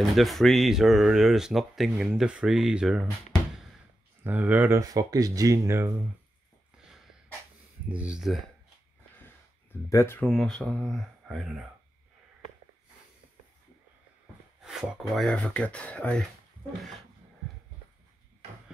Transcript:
In the freezer, there's nothing in the freezer. Now where the fuck is Gino? This is the bedroom or something. I don't know. Fuck, why I forget? I.